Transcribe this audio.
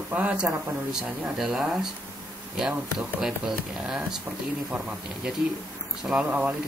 Lupa cara penulisannya adalah ya untuk labelnya seperti ini formatnya. Jadi selalu awali.